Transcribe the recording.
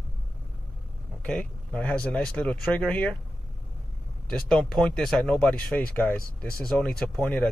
Okay, now it has a nice little trigger here. Just don't point this at nobody's face, guys. This is only to point it at